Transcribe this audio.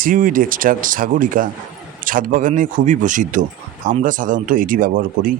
Seaweed extract Sagarika ছাদ বাগানে খুবই প্রসিদ্ধ। আমরা সাধারণত এটি ব্যবহার করি।